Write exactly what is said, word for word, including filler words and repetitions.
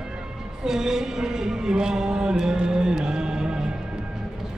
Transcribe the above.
精鋭我ら。